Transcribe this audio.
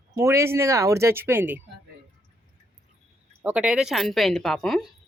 మూడేసిందిగా, ఒకటి చచ్చిపోయింది, ఒకటైతే చనిపోయింది పాపం.